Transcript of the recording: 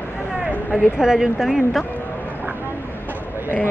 Aquí está el ayuntamiento.